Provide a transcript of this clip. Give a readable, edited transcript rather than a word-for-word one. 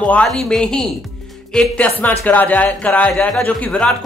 मोहाली में ही एक test match कराया जाएगा, जो कि विराट।